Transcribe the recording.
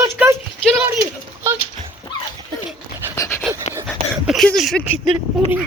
Kaç kaç canavar geliyor. Kaç. Arkadaşlar şu kedileri oraya.